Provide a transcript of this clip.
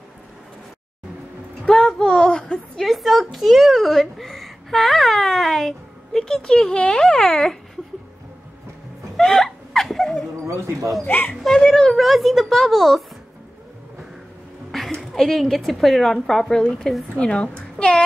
Bubbles, you're so cute. Hi. Look at your hair. Little Rosie Bubbles. My little Rosie the Bubbles. I didn't get to put it on properly because, you know. Yeah.